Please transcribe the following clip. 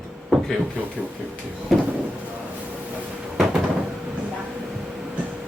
오케이, 오케이, 오케이, 오케이, 오케이.